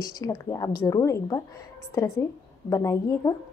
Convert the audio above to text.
Tasty लगती है। आप ज़रूर एक बार इस तरह से बनाइएगा।